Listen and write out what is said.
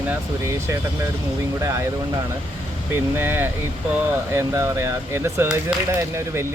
സുരേഷ് ചേട്ടന്റെ ഒരു മൂവിയും കൂടെ ആയതുകൊണ്ടാണ്. പിന്നെ ഇപ്പോൾ എന്താ പറയുക, എന്റെ സർജറിയുടെ തന്നെ ഒരു വലിയ